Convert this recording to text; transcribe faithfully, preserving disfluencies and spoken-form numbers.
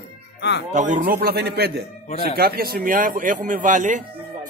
Α. Τα γουρνόπουλα θα είναι πέντε. Ωραία. Σε κάποια σημεία έχουμε βάλει.